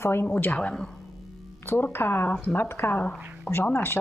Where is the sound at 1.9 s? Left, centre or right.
Left.